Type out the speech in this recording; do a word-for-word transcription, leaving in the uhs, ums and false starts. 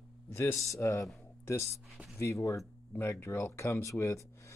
This, uh, this Vevor mag drill comes with